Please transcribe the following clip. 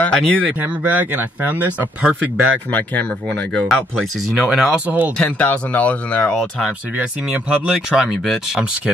I needed a camera bag and I found this, a perfect bag for my camera for when I go out places, you know? And I also hold $10,000 in there at all times. So if you guys see me in public, try me, bitch. I'm just kidding.